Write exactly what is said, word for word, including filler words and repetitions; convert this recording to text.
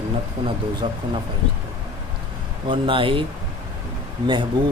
जन्नत को, ना दोज़ख को, ना फरिश्तों को, और ना ही महबूब।